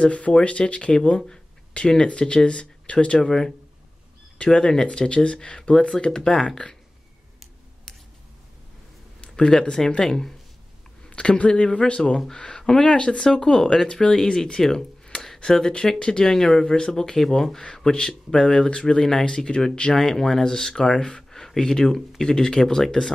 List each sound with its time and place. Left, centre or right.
0.0 s speech: left
4.5 s speech: centre
9.5 s speech: centre
11.1 s speech: left
20.0 s speech: centre
21.2 s a sound: centre
21.5 s speech: centre